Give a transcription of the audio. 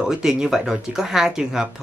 Đổi tiền như vậy rồi, chỉ có hai trường hợp thôi.